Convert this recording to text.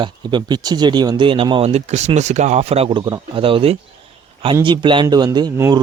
இப்போ பிச்சு செடி வந்து நம்ம வந்து கிறிஸ்மஸுக்கு ஆஃபராக கொடுக்குறோம். அதாவது 5 பிளான்ட் வந்து 100.